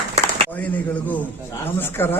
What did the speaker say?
ವಾಹಿನಿಗಳಿಗೂ ನಮಸ್ಕಾರ.